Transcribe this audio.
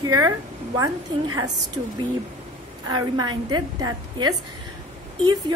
Here one thing has to be reminded, that is, if